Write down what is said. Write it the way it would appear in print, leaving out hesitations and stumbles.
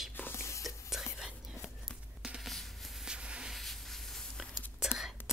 Shibumi de Trevanian. Très.